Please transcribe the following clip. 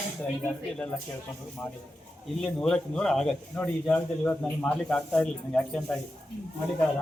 ಈ ಥರ ಇದಾದ್ರೆ ಇಲ್ಲೆಲ್ಲ ಕೇಳ್ಕೊಂಡು ಮಾಡಿದ್ರು. ಇಲ್ಲಿ 100ಕ್ಕೆ 100 ಆಗತ್ತೆ ನೋಡಿ. ಈ ಜಾಗದಲ್ಲಿ ಇವತ್ತು ನನಗೆ ಮಾಡ್ಲಿಕ್ಕೆ ಆಗ್ತಾ ಇರಲಿಲ್ಲ, ನನಗೆ ಆಕ್ಸಿಡೆಂಟ್ ಆಗಿದೆ, ಮಾಡ್ಲಿಕ್ಕೆ ಆಗಲ್ಲ.